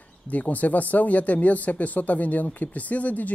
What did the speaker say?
de conservação e até mesmo se a pessoa está vendendo porque precisa de